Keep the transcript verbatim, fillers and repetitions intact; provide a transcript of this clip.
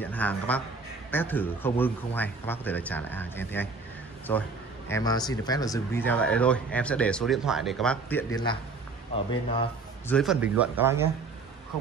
Nhận hàng các bác test thử không ưng không hay, các bác có thể là trả lại hàng cho em Thế Anh. Rồi em xin được phép là dừng video tại đây thôi. Em sẽ để số điện thoại để các bác tiện liên lạc ở bên uh, dưới phần bình luận các bác nhé.